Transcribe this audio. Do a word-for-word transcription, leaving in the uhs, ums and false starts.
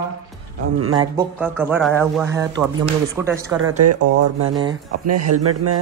MacBook का cover आया हुआ है, तो अभी हम लोग इसको टेस्ट कर रहे थे। और मैंने अपने हेलमेट में।